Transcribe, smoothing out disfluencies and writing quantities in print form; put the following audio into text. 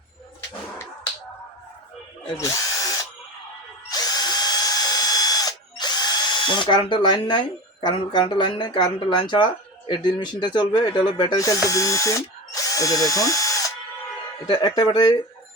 এই যে কোনো কারেন্টের লাইন নাই, কারেন্টের লাইন নাই, কারেন্টের লাইন ছাড়া এই ড্রিল মেশিনটা চলবে। এটা হলো ব্যাটারি চালিত ড্রিল মেশিন। এই যে দেখুন, এটা একটা ব্যাটারি।